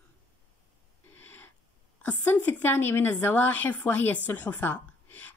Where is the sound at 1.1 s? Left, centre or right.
Left.